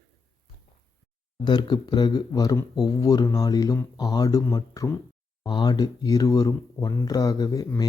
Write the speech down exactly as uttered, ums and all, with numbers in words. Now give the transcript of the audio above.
அதற்குப் பிறகு வரும் ஒவ்வொரு நாளிலும் ஆடு மற்றும் மாடு இருவரும் ஒன்றாகவே.